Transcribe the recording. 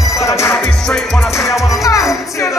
But I gotta be straight when I say I wanna.